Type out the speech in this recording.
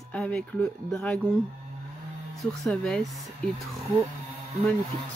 Avec le dragon sur sa veste, est trop magnifique.